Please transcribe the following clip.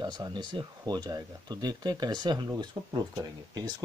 आसानी से हो जाएगा। तो देखते हैं कैसे हम लोग इसको प्रूव करेंगे। इसको।